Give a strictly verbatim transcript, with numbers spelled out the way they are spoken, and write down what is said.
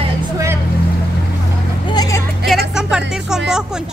Dice que quiere compartir con vos, con